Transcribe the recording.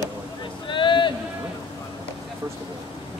First of all.